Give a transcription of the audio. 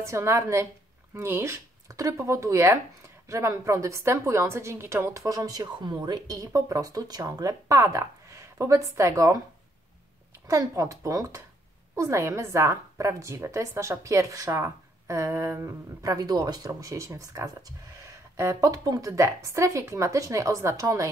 Stacjonarny niż, który powoduje, że mamy prądy wstępujące, dzięki czemu tworzą się chmury i po prostu ciągle pada. Wobec tego ten podpunkt uznajemy za prawdziwy. To jest nasza pierwsza prawidłowość, którą musieliśmy wskazać. Podpunkt D. W strefie klimatycznej oznaczonej